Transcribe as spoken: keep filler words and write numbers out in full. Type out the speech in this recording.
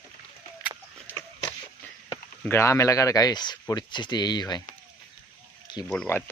গ্রাম এলাকার গাইস পরিস্থিতি এই হয়, কি বলবো আর।